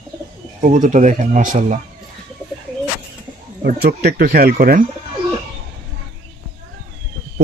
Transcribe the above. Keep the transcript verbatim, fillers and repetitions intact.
কবুতরটা দেখেন মাশাআল্লাহ, ওর চোখটা একটু খেয়াল করেন।